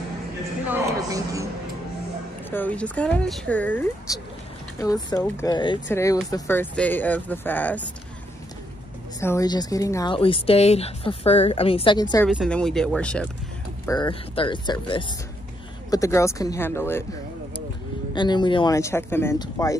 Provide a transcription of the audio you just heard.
You don't need a binky. So we just got out of church. It was so good. Today was the first day of the fast. So we're just getting out. We stayed for second service, and then we did worship for third service. But the girls couldn't handle it. And then we didn't want to check them in twice.